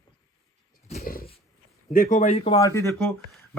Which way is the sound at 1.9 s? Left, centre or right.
Left.